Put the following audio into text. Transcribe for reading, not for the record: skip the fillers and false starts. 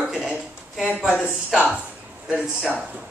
In it can't buy the stuff that it's selling.